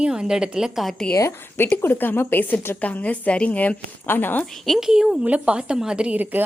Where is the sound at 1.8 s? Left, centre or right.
Left.